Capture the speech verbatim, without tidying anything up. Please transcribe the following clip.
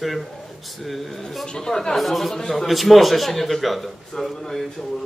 Którym no tak, no, być może się nie dogada. Cel wynajęcia może.